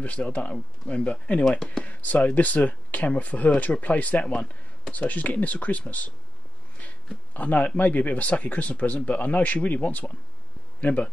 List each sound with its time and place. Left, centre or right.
0.0 s speech: left
1.6 s speech: centre
1.9 s speech: left
7.3 s speech: left